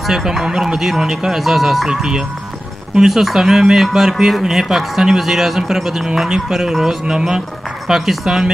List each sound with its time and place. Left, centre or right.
0.0 s speech: centre
1.9 s speech: centre
7.1 s speech: centre